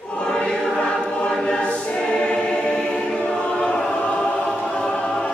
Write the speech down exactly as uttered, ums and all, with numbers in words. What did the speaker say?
For you have borne the Savior.